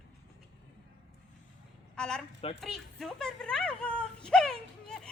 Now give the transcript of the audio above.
Alarm. Tak? Free. Super, brawo! Pięknie!